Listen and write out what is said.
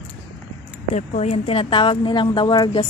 Ito po yung tinatawag nilang Dawargas.